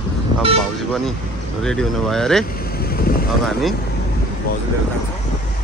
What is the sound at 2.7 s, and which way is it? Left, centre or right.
Vehicle, left.